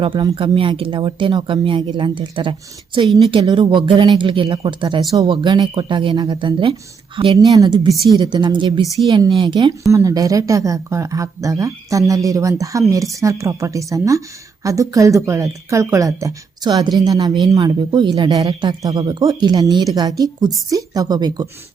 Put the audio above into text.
Problem ಕಮ್ಮಿ ಆಗಿಲ್ಲ, ಹೊಟ್ಟೆ ನೋವು ಕಮ್ಮಿ ಆಗಿಲ್ಲ ಅಂತ ಹೇಳ್ತಾರೆ. ಸೊ ಇನ್ನು ಕೆಲವರು ಒಗ್ಗರಣೆಗಳಿಗೆಲ್ಲ ಕೊಡ್ತಾರೆ. ಸೊ ಒಗ್ಗರಣೆ ಕೊಟ್ಟಾಗ ಏನಾಗುತ್ತೆ ಅಂದರೆ, ಎಣ್ಣೆ ಅನ್ನೋದು ಬಿಸಿ ಇರುತ್ತೆ. ನಮಗೆ ಬಿಸಿ ಎಣ್ಣೆಗೆ ನಮ್ಮನ್ನು ಡೈರೆಕ್ಟಾಗಿ ಹಾಕಿದಾಗ ತನ್ನಲ್ಲಿರುವಂತಹ ಮೆಡಿಸಿನಲ್ ಪ್ರಾಪರ್ಟೀಸನ್ನು ಅದು ಕಳ್ಕೊಳ್ಳುತ್ತೆ. ಸೊ ಅದರಿಂದ ನಾವೇನು ಮಾಡಬೇಕು? ಇಲ್ಲ ಡೈರೆಕ್ಟಾಗಿ ತಗೋಬೇಕು, ಇಲ್ಲ ನೀರಿಗಾಗಿ ಕುದಿಸಿ ತಗೋಬೇಕು.